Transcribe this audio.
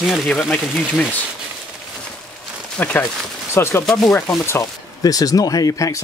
Out of here, but make a huge mess. Okay, so it's got bubble wrap on the top. This is not how you pack